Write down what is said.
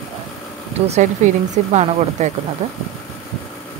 To side feeding സിബാണ് കൊടുത്തേക്കുന്നത്.